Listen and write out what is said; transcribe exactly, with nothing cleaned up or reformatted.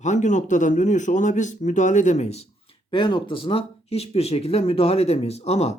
Hangi noktadan dönüyorsa ona biz müdahale edemeyiz. B noktasına hiçbir şekilde müdahale edemeyiz. Ama